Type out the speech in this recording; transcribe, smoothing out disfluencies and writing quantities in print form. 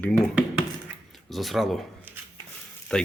Йому засрало. Та й.